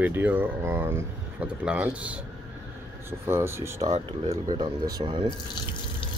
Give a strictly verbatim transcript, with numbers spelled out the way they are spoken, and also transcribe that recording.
Video on for the plants. So first you start a little bit on this one.